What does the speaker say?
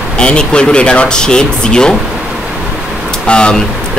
N equal to data dot shape 0.